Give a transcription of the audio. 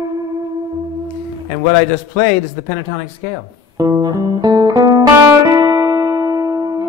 And what I just played is the pentatonic scale.